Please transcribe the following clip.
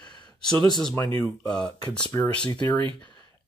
So this is my new conspiracy theory.